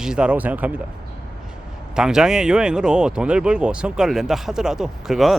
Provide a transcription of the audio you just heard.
짓이다라고 생각합니다. 당장의 요행으로 돈을 벌고 성과를 낸다 하더라도 그건